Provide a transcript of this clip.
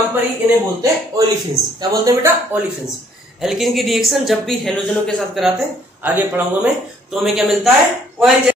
पर ही इन्हें बोलते हैं ओलिफिन्स। क्या बोलते हैं बेटा? ओलिफिन्स। एल्कीन की रिएक्शन जब भी हेलोजनों के साथ कराते हैं, आगे पढ़ाऊंगा मैं, तो हमें क्या मिलता है? ऑयल।